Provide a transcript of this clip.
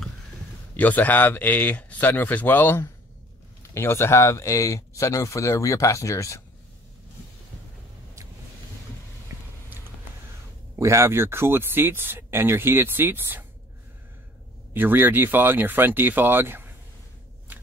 You also have a sunroof as well. And you also have a sunroof for the rear passengers. We have your cooled seats and your heated seats, your rear defog and your front defog.